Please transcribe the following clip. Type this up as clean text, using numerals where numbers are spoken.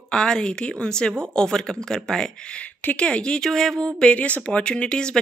आ रही थी उनसे वो ओवरकम कर पाए। ठीक है, ये जो है वो वेरियस अपॉर्चुनिटीज़।